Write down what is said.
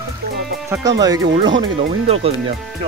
잠깐만, 여기 올라오는 게 너무 힘들었거든요.